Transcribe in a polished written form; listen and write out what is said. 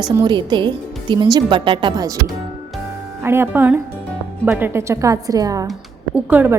समोर येते ती म्हणजे बटाटा भाजी. आणि आपण बटाट्याच्या काचऱ्या, उकड.